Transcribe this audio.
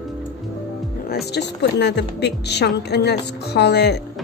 Let's just put another big chunk and let's call it